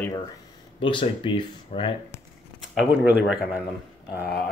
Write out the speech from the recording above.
Looks like beef, right? I wouldn't really recommend them.